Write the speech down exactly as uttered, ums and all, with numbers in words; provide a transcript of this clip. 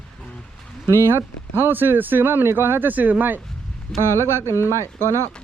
นี่เขาเขาซื้อซื้อมามันนี่ก่อนเขาจะซื้อไม้ อ่าหลักๆนี่มันไม้ก่อนเนาะ